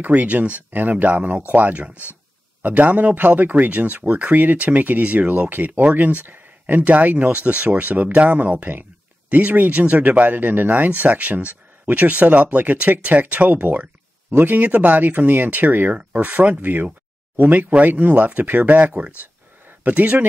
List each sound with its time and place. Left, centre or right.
0.0 s speech: right